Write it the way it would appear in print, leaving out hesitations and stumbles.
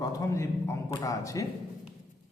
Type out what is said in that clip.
প্রথম যে অঙ্কটা আছে।